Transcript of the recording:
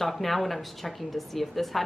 Stock now when I was checking to see if this had